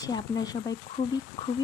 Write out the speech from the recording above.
আপনারা সবাই খুবই খুবই।